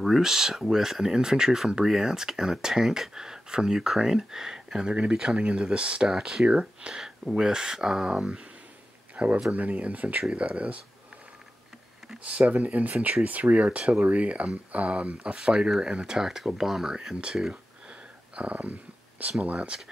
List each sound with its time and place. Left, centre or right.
0.0 s speech: centre
6.4 s speech: right
9.1 s speech: right
12.3 s speech: right; by 17.6 s centre
18.3 s speech: right